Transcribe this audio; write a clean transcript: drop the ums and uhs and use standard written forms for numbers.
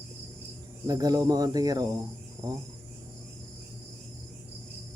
Nagalaw mga kantingero, oh. Oh.